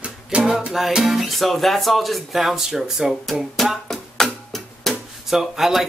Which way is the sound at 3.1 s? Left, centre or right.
Centre.